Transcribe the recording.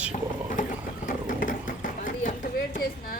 అది ఎంత వేడి చేసినా.